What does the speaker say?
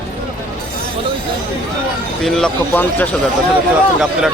3,50,000। দর্শক দেখতে পাচ্ছেন গাবতলী।